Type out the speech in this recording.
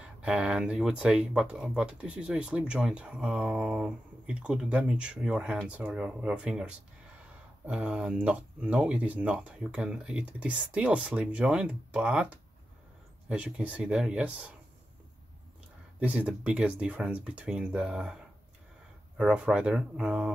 And you would say, but this is a slipjoint, it could damage your hands or your fingers. No, it is not. You can, it is still slip joint, but as you can see there, yes, this is the biggest difference between the Rough Rider.